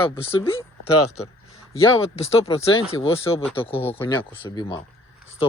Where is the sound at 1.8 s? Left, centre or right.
Centre.